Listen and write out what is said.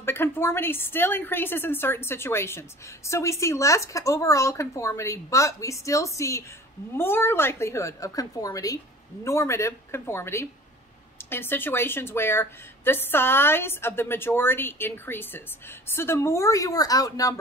But conformity still increases in certain situations. So we see less overall conformity, but we still see more likelihood of conformity, normative conformity, in situations where the size of the majority increases. So the more you are outnumbered,